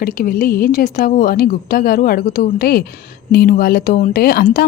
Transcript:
అక్కడికి వెళ్ళి ఏం చేస్తావు అని గుప్తా గారు అడుగుతూ ఉంటే, నేను వాళ్ళతో ఉంటే అంతా.